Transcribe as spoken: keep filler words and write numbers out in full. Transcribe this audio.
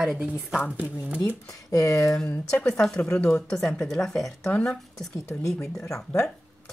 Degli stampi, quindi ehm, c'è quest'altro prodotto sempre della Ferton, c'è scritto Liquid Rubber.